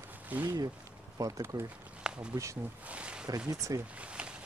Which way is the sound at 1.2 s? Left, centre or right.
Right.